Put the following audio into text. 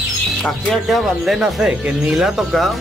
Aquí acaban de nacer, que ni la ha tocado.